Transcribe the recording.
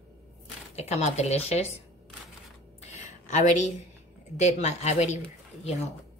They come out delicious. I already, you know,